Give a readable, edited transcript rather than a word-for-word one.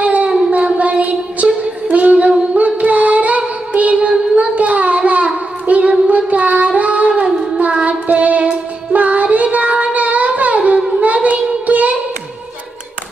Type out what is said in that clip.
എന്ന് വിളിച്ചു. വിരുന്നുകാര വിരുന്നുകാര വിരുന്നുകാര വന്നാട്ടെ, മാരനാണ് വരുന്നതെങ്കിൽ.